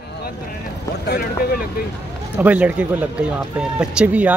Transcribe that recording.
अबे लड़के को लग गई वहाँ पे, बच्चे भी यार।